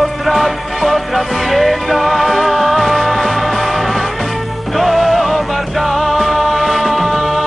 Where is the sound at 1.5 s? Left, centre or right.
Centre.